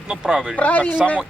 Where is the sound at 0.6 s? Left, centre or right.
Left.